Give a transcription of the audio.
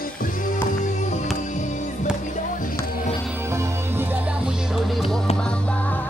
Please, baby, don't leave. You got that booty, booty, boom, bam, bam.